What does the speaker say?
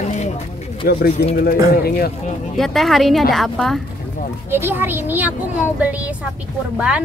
Yuk bridging dulu yuk. Ya Teh, hari ini ada apa? Jadi hari ini aku mau beli sapi kurban.